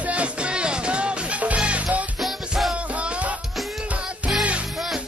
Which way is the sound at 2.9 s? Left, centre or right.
Right.